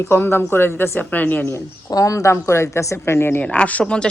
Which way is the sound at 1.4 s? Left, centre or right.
Left.